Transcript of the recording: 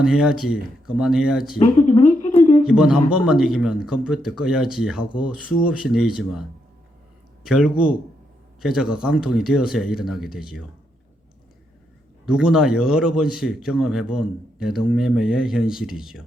그만해야지, 그만해야지. 매수 주문이 체결되었습니다. 이번 한 번만 이기면 컴퓨터 꺼야지 하고 수없이 내지만 결국 계좌가 깡통이 되어서야 일어나게 되지요. 누구나 여러 번씩 경험해본 뇌동매매의 현실이죠.